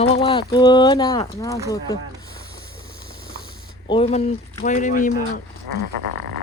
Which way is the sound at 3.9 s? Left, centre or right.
Centre.